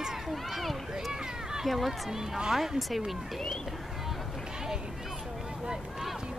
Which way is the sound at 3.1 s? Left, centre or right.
Centre.